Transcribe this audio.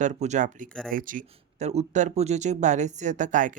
उत्तर पूजा आपली करायची. तर उत्तर पूजेचे बरेचसे आता काय काय.